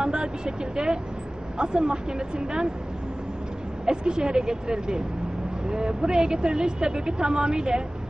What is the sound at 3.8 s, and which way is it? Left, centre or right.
A woman's voice, centre.